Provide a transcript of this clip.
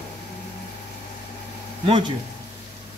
Mon Dieu.